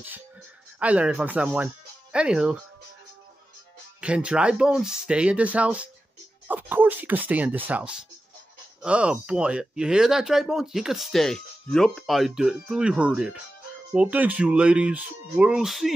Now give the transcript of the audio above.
I learned it from someone. Anywho, can Drybones stay in this house? Of course he could stay in this house. Oh boy, you hear that, Drybones? You could stay. Yep, I definitely heard it. Well, thanks you ladies. We'll see.